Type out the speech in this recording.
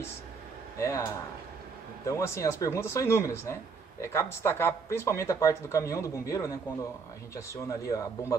Então, assim, as perguntas são inúmeras, né? Cabe destacar principalmente a parte do caminhão do bombeiro, né? Quando a gente aciona ali a bomba.